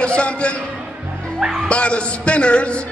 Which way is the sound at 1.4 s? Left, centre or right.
Centre.